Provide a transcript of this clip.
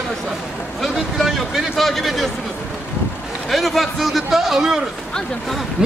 Zılgıt falan yok. Beni takip ediyorsunuz. En ufak zılgıtta alıyoruz. Alacağım, tamam.